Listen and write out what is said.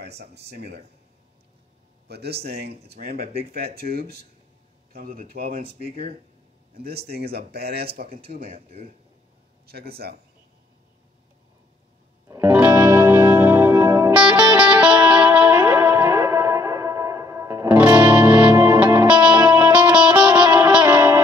Find something similar. But this thing, it's ran by big fat tubes, comes with a 12-inch speaker, and this thing is a badass fucking tube amp, dude. Check this out.